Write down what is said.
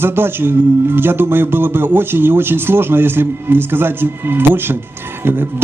Задачу, я думаю, было бы очень и очень сложно, если не сказать больше.